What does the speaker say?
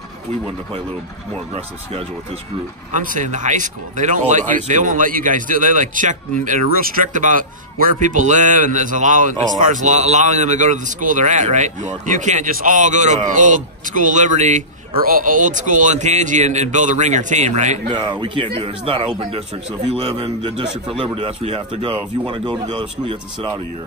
We wanted to play a little more aggressive schedule with this group. I'm saying the high school. They don't let you. They won't let you guys do it. They like check and they're real strict about where people live and as far as allowing them to go to the school they're at, right? You are correct. You can't just all go to old school Liberty or old school Olentangy and build a ringer team, right? No, we can't do that. It's not an open district. So if you live in the district for Liberty, that's where you have to go. If you want to go to the other school, you have to sit out a year.